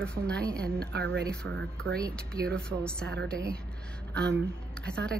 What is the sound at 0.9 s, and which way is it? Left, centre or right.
Speech, right.